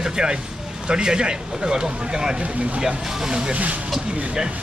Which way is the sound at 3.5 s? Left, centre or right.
Right.